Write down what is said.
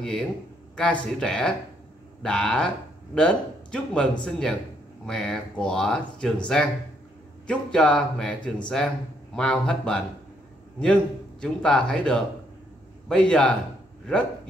Diễn, ca sĩ trẻ đã đến chúc mừng sinh nhật mẹ của Trường Giang, chúc cho mẹ Trường Giang mau hết bệnh. Nhưng chúng ta thấy được bây giờ rất.